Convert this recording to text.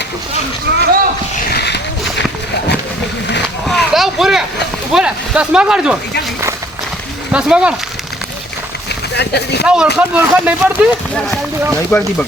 લા, ઉભો રે, ઉભો રે, ચશ્મા કાઢજો, ચશ્મા કાઢ. લા, ઓળખાણ બોળખાણ નહીં પડતી? નહીં પડતી.